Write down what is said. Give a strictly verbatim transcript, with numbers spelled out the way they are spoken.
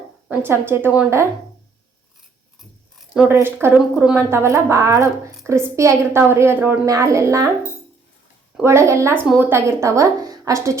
ಒಂದು ಚಮಚೆ ತೊಗೊಂಡು ನೋಡ್ರಿ, ಎಷ್ಟು ಕರುಮ್ ಕುರುಮ್ ಅಂತಾವಲ್ಲ, ಭಾಳ ಕ್ರಿಸ್ಪಿ ಆಗಿರ್ತಾವ್ರಿ. ಅದ್ರೊಳಗೆ ಮ್ಯಾಲೆಲ್ಲ ಒಳಗೆಲ್ಲ ಸ್ಮೂತ್ ಆಗಿರ್ತಾವ ಅಷ್ಟು.